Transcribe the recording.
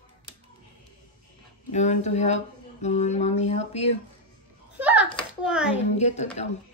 You want to help? Want mommy help you? Why? Get it down.